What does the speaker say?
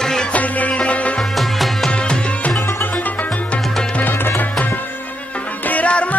څلي دي. ډېر.